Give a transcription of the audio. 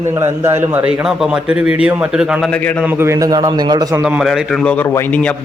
നിങ്ങൾ എന്തായാലും അറിയിക്കണം. അപ്പോൾ മറ്റൊരു വീഡിയോ മറ്റൊരു കണ്ടന്റൊക്കെ ആയിട്ട് നമുക്ക് വീണ്ടും കാണാം. നിങ്ങളുടെ സ്വന്തം Malayali trend blogger winding up.